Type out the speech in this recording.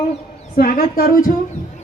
સ્વાગત કરું છું.